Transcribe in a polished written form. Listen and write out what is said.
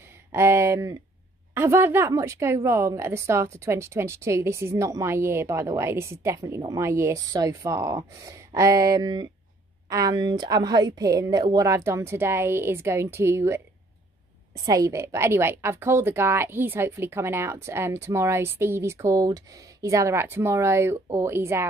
I've had that much go wrong at the start of 2022. This is not my year, by the way. This is definitely not my year so far. And I'm hoping that what I've done today is going to save it. But anyway, I've called the guy. He's hopefully coming out tomorrow. Steve, he's called. He's either out tomorrow or he's out.